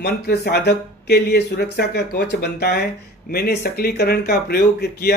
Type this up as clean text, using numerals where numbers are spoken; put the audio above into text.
मंत्र साधक के लिए सुरक्षा का कवच बनता है। मैंने सकलीकरण का प्रयोग किया।